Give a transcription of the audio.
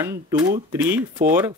1 2 3 4.